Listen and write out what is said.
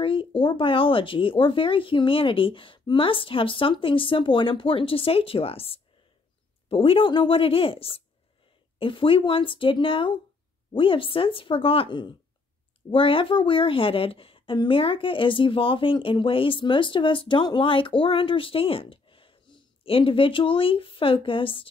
Or biology or very humanity must have something simple and important to say to us. But we don't know what it is. If we once did know, we have since forgotten. Wherever we're headed, America is evolving in ways most of us don't like or understand. Individually focused,